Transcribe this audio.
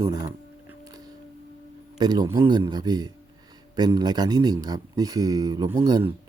ดูนะครับ เป็นหลวงพ่อเงินครับพี่ เป็นรายการที่1ครับ นี่คือหลวงพ่อเงิน